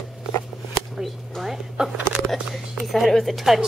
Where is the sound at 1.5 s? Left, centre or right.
Centre.